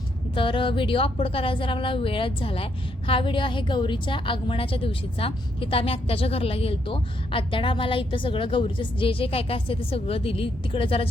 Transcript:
तर video upload करायला जरा मला वेळच झाला आहे. हा व्हिडिओ आहे गौरीच्या आगमनाच्या दिवशीचा. इथं आम्ही आत्याच्या घरला गेलतो. आत्यानं आम्हाला इथं सगळं गौरीचं जे जे काय काय असते ते सगळं दिली. तिकडे जरा.